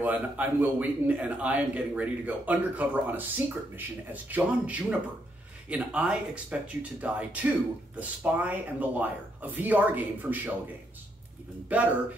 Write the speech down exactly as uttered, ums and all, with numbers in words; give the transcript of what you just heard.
Everyone, I'm Wil Wheaton, and I am getting ready to go undercover on a secret mission as John Juniper in I Expect You to Die two, The Spy and the Liar, a V R game from Schell Games. Even better,